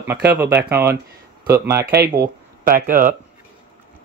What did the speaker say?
My cover back on, put my cable back up.